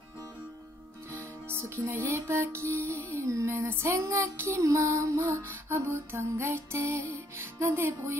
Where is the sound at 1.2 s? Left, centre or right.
Right.